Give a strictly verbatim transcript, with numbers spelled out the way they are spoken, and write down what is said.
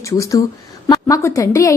చూస్తూ, మాకు తండ్రి.